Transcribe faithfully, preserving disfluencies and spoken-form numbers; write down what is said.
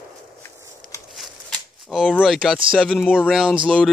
All right, got seven more rounds loaded.